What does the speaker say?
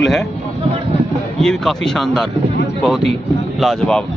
है, ये भी काफ़ी शानदार, बहुत ही लाजवाब।